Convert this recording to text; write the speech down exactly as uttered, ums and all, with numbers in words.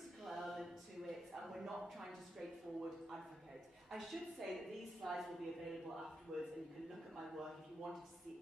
Element to it, and we're not trying to straightforward advocate. I should say that these slides will be available afterwards and you can look at my work if you wanted to see.